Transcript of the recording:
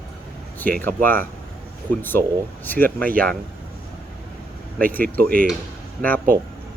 เขียนคำว่า คุณโสเชือดไม่ยั้ง ในคลิปตัวเอง หน้าปก